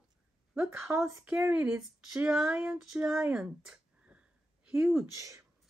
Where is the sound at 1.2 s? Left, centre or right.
Right.